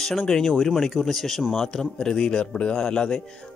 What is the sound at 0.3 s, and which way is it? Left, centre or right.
A man's voice, centre.